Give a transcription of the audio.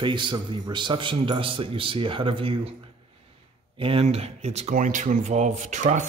Face of the reception desk that you see ahead of you, and it's going to involve traffic.